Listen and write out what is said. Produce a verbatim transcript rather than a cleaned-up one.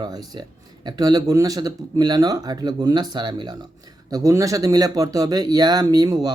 হয়েছে। একটা হলো গুন্নার সাথে মিলানো, আর একটা হলো গুন্না ছাড়া মিলানো। তো গুন্নার সাথে মিলে পড়তে হবে ইয়া মিম ওয়া।